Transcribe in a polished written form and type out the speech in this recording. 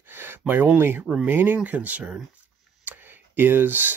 My only remaining concern is